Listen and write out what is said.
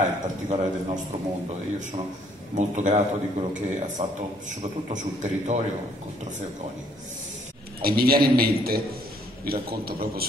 In particolare del nostro mondo. E io sono molto grato di quello che ha fatto soprattutto sul territorio col Trofeo CONI. E mi viene in mente, vi racconto proprio